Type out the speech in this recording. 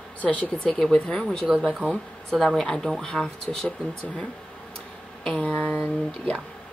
so that she could take it with her when she goes back home, so that way I don't have to ship them to her. And yeah.